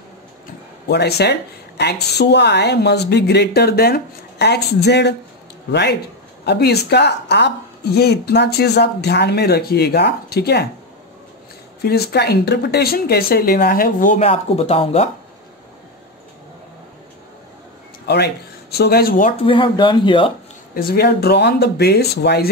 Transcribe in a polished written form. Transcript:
What I said, xy must be greater than xz, right? अभी इसका आप ये इतना चीज आप ध्यान में रखिएगा, ठीक है। फिर इसका इंटरप्रिटेशन कैसे लेना है वो मैं आपको बताऊंगा। Alright, so guys, what we have done here is we have drawn the base yz.